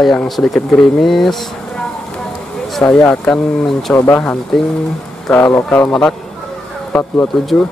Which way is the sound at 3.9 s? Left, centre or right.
Left.